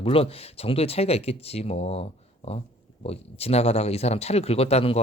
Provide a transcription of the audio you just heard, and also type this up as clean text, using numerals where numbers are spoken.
물론 정도의 차이가 있겠지. 뭐 지나가다가 이 사람 차를 긁었다는 거.